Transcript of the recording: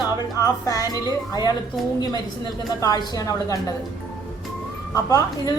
അവൾ ആ ഫാനിൽ അയാൾ തൂങ്ങി മരിച്ചു നിൽക്കുന്ന കാഴ്ചയാണ് അവൾ കണ്ടത്. അപ്പോൾ ഇതിൽ